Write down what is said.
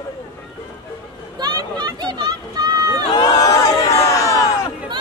Ganpati Bappa!